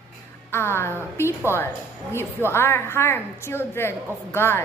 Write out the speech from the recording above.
people, if you are harm children of God.